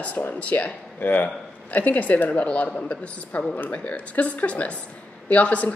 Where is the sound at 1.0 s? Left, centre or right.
Left.